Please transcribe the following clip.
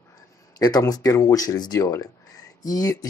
Это мы в первую очередь сделали. И